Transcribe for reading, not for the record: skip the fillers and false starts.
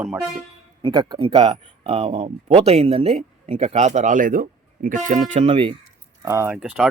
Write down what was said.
అనమాట. ఇది ఇంకా ఇంకా పూత అయిందండి, ఇంకా ఖాతా రాలేదు, ఇంకా చిన్న చిన్నవి ఇంకా స్టార్ట్.